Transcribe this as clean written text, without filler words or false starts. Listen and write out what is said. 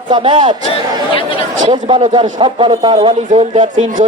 The match. শেষ ভালো যার সব ভালো তার। All is well that's ends.